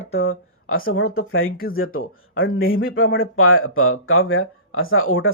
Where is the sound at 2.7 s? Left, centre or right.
Left.